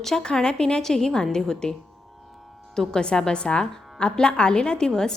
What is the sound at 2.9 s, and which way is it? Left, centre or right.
A woman's voice, left.